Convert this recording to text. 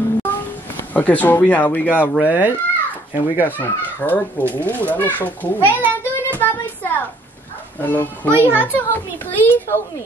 Okay, so what we have, we got red and we got some purple. Ooh, that looks so cool. Wait, I'm doing it by myself. That looks cool. Well, you have to help me, please help me.